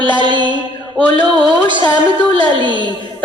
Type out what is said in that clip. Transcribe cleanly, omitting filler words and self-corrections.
দুলালি, ওলো ও শ্যাম দুলালি।